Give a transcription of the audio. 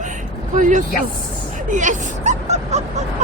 걸렸어. Yes. Yes.